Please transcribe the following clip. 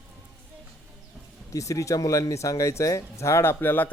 तिसरीच्या मुलांनी सांगायचं आहे, झाड आपल्याला.